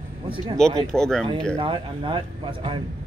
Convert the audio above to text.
Once again, local program care. I'm.